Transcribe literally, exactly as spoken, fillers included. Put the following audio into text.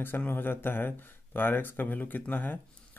में हो जाता है। तो आर एक्स का वैल्यू कितना है?